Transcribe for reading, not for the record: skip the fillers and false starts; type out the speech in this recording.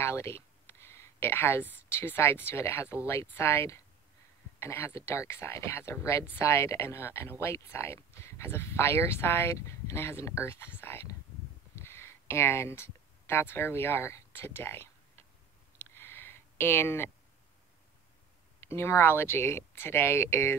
It has two sides to it. It has a light side and it has a dark side. It has a red side and a white side. It has a fire side and it has an earth side. And that's where we are today. In numerology, today is